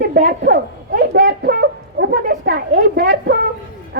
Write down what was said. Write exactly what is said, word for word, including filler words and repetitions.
ব্যর্থ, এই ব্যর্থ উপদেষ্টা, এই ব্যর্থ।